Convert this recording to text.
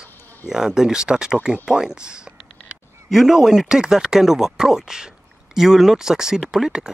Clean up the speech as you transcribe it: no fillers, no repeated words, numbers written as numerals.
Yeah, and then you start talking points. You know, when you take that kind of approach, you will not succeed politically.